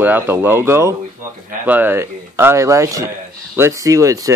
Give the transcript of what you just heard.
Without the logo. But alright, let's see what it says.